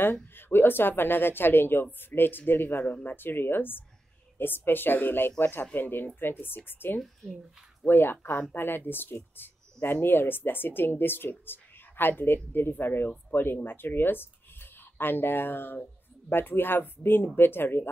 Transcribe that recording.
We also have another challenge of late delivery of materials, especially like what happened in 2016, where Kampala district, the nearest, the sitting district, had late delivery of polling materials. And but we have been bettering.